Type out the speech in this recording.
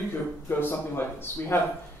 Coop goes something like this. We have